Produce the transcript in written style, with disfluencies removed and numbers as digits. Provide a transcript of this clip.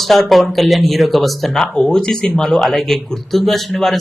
Star Pawan Kalyan హీరోగా వస్తున్న OG సినిమాలో అలాగే గుర్తుందా శనివారం.